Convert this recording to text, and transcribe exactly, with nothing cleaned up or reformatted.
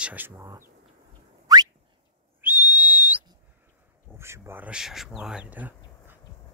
Шаш моҳа. Общий барра шаш моҳа айда.